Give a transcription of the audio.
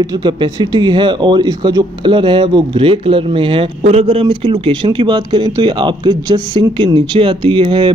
Litre capacity है और इसका जो कलर है वो ग्रे कलर में है। और अगर हम इसकी लोकेशन की बात करें तो ये आपके जस्ट सिंक के नीचे आती है।